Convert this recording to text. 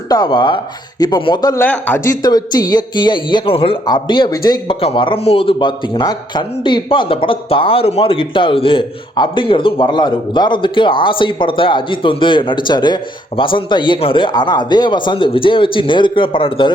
உல்டாவா இப்போ முதல்ல அஜித்தை வச்சு இயக்கிய இயக்குநர்கள் அப்படியே விஜய் பக்கம் வரும்போது பார்த்தீங்கன்னா கண்டிப்பாக அந்த படம் தாறுமாறு ஹிட் ஆகுது அப்படிங்கிறது வரலாறு. உதாரணத்துக்கு ஆசை படத்தை அஜித் வந்து நடித்தார், வசந்தா இயக்குனர். ஆனால் அதே வசந்த் விஜய் வச்சு நேருக்கு படம் எடுத்தார்.